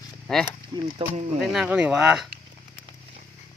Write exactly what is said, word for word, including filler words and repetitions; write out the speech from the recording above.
เอ๊ะ จิ้มตรง มันได้นักนี่วะ